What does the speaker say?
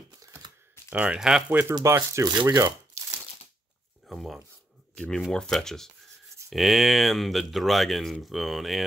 All right, halfway through box 2. Here we go. Come on. Give me more fetches. And the Dragon Bone.